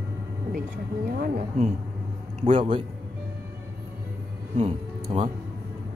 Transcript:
Bị sao không nhớ nữa. 응. 뭐야, 왜? 응, 잠깐만.